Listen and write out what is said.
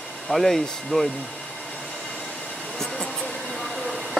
Olha isso, doido.